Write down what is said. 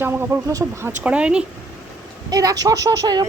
জামা কাপড়গুলো সব ভাঁজ করা হয়নি। এই রাখ, সর সর সর।